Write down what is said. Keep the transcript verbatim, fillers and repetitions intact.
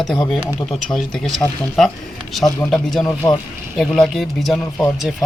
হবে অন্তত ছয় থেকে সাত ঘন্টা। সাত ঘন্টা ভিজানোর পর এগুলাকে ভিজানোর পর যে।